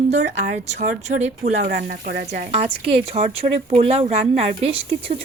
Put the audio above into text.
সুন্দর আর ঝরঝরে পোলাও রান্না করা যায়। আজকে ঝরঝরে পোলাও রান্নার বেশ কিছু